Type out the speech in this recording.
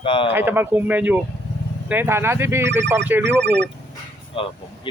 ก็ ใครจะมาคุมแมนยู ในฐานะที่พี่เป็นกองเชียร์ลิเวอร์พูล ผมคิด